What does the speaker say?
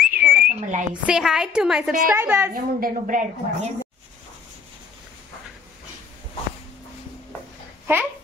थोड़ा सा मलाई। Say hi to my subscribers. मुंडे नु ब्रेड खुआनी है।